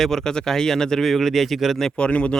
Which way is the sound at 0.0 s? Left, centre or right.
Centre.